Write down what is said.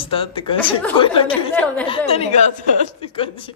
したって感じ。だよね、だよね。何があったって感じ。